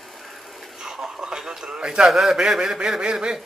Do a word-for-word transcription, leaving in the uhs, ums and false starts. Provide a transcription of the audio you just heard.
El otro. Ahí está, está, pegué, pegué, pegué, pegué, pegué.